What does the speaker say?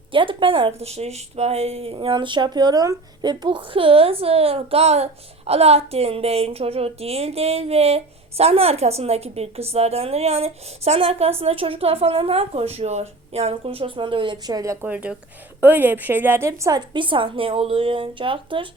Ya da ben arkadaşlar işte yanlış yapıyorum. Ve bu kız Alaaddin Bey'in çocuğu değil ve sahne arkasındaki bir kızlardandır. Yani sahne arkasında çocuklar falan ha koşuyor. Yani Kuruluş Osman'da öyle bir şeyler gördük. Öyle bir şeylerde sadece bir sahne olacaktır.